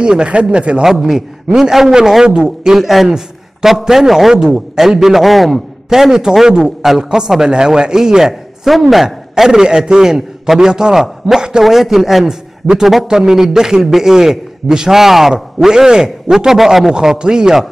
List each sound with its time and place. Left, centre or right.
0.0 s speech: centre
1.0 s a man's voice: centre